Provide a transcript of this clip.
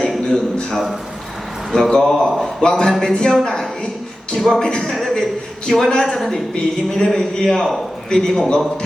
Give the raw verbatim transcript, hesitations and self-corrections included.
อีกหนึ่งครับ แล้วก็วางแผนไปเที่ยวไหน คิดว่าไม่น่าได้ไปคิดว่าน่าจะเป็นอีกปีที่ไม่ได้ไปเที่ยว ปีนี้ผมก็